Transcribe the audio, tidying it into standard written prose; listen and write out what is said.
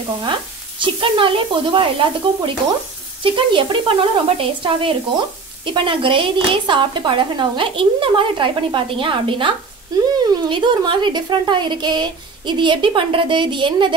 சிக்கன்னாலே பொதுவாக எல்லாத்துக்கும் பிடிக்கும். சிக்கன் எப்படி பண்ணாலும் ரொம்ப டேஸ்ட்டாகவே இருக்கும். இப்போ நான் கிரேவியே சாப்பிட்டு பழகினவங்க இந்த மாதிரி ட்ரை பண்ணி பார்த்தீங்க அப்படின்னா இது ஒரு மாதிரி டிஃப்ரெண்ட்டாக இருக்கே, இது எப்படி பண்ணுறது, இது என்னது?